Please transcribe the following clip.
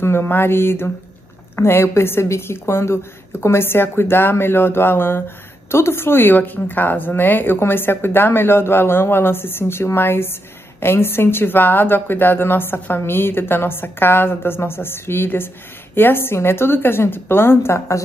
Do meu marido, né? Eu percebi que quando eu comecei a cuidar melhor do Alan, tudo fluiu aqui em casa, né? Eu comecei a cuidar melhor do Alan, o Alan se sentiu mais incentivado a cuidar da nossa família, da nossa casa, das nossas filhas. E assim, né? Tudo que a gente planta, a